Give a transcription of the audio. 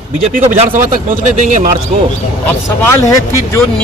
BJP को विधानसभा तक पहुंचने देंगे मार्च को? अब सवाल है कि जो।